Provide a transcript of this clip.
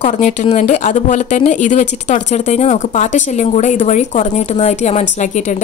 കുറഞ്ഞു കിട്ടുന്നുണ്ട്. അതുപോലെ തന്നെ ഇത് വെച്ചിട്ട് തുടച്ചെടുത്ത് കഴിഞ്ഞാൽ നമുക്ക് പാറ്റശല്യം കൂടെ ഇതുവഴി കുറഞ്ഞു കിട്ടുന്നതായിട്ട് ഞാൻ മനസ്സിലാക്കിയിട്ടുണ്ട്.